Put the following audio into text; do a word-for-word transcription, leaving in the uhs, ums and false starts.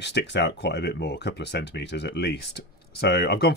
Sticks out quite a bit more, a couple of centimeters at least. So I've gone